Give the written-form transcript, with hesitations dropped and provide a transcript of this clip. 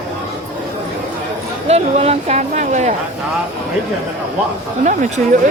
เลิศหรูอลังการมากเลยอ่ะ Nar maeqtsoeq yawoer.